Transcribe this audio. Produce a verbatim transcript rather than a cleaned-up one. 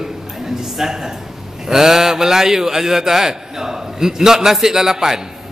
Anjasata. Uh, Melayu Anjasata eh? No. Not nasi lalapan.